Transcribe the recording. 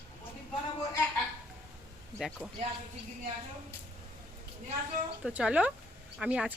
দেখো, তো চলো আমি আজ।